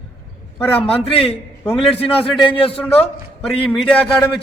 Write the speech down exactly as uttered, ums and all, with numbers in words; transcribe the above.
మరి ఆ మంత్రి పొంగులేటి శ్రీనివాసరెడ్డి ఏం చేస్తుండో, మరి ఈ మీడియా అకాడమీ.